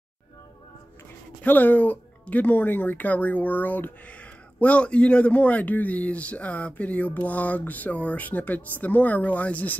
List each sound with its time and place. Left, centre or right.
1.4 s speech: left